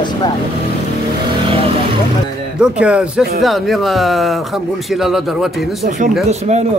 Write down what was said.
Donc, zdat daɣen, axxam n Bumsila, la droite-ines, d axxam n Dda Smaɛil.